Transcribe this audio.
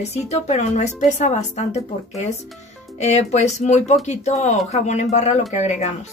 Pero no espesa bastante porque es pues muy poquito jabón en barra lo que agregamos.